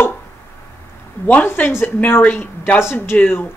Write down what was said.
One of the things that Mary doesn't do